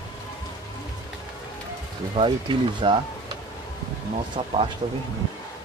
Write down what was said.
Você vai utilizar nossa pasta vermelha.